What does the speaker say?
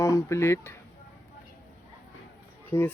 Complete finish.